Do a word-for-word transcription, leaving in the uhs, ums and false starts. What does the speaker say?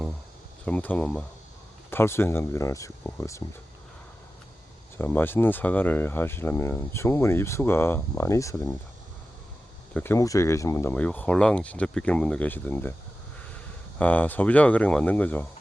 어, 잘못하면 막 탈수 현상도 일어날 수 있고 그렇습니다. 자, 맛있는 사과를 하시려면 충분히 잎수가 많이 있어야 됩니다. 저 경북 쪽에 계신 분들 뭐 이거 홀랑 진짜 삐끼는 분도 계시던데, 아, 소비자가 그렇게 만든 거죠.